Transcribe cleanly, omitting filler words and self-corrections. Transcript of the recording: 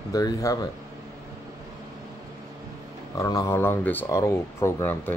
There you have it. I don't know how long this auto program thing.